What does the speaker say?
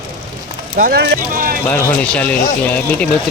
1240 રૂપિયા બીટી.